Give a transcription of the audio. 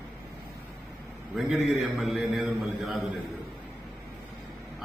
Venkatagiri MLA Nedurumalli Janardhan Reddy గారు.